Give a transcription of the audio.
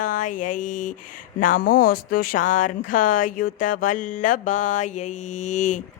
नमोऽस्तु शार्ङ्गायुतवल्लभायै।